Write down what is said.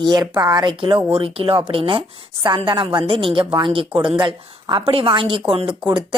ஏற்ப 1/2 kilo 1 kilo அப்படின்னு சந்தனம் வந்து நீங்கள் வாங்கி கொடுங்கள். அப்படி வாங்கி கொண்டு கொடுத்து